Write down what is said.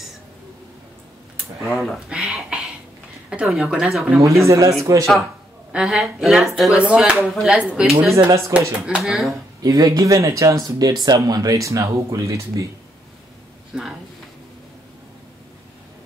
Unaona? Hata wenye wako nazo hakuna mmoja Muulize last amefanya hivyo. question. Aha, last question. Elon Musk amefanya Last question. Muulize last question. If you're given a chance to date someone right now, who could it be? No.